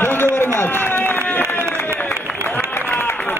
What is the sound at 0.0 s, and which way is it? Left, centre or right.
Run, left.